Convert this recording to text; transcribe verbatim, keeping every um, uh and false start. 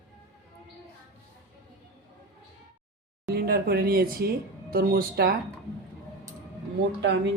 Blender করে নিয়েছি তরমুজটা, মোটটা আমি।